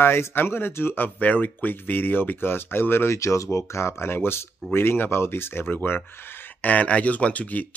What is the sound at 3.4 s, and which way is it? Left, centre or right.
Speech, left.